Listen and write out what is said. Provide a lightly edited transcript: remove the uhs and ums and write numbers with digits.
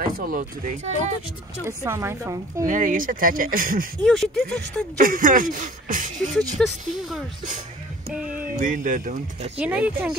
I so low today. Don't touch the jellyfish. It's on my phone. No, you should touch it. Ew, she did touch the jellyfish. She touched the stingers. Linda, don't touch it. You know you can.